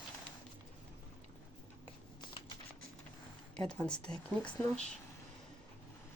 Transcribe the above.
Advanced Techniques наш.